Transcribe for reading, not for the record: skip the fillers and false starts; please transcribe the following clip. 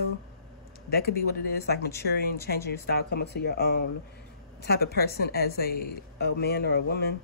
That could be what it is, like maturing, changing your style, coming to your own type of person as a man or a woman.